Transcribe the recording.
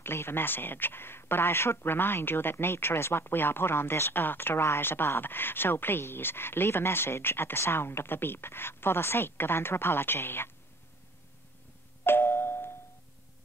Leave a message, but I should remind you that nature is what we are put on this earth to rise above, so please leave a message at the sound of the beep, for the sake of anthropology.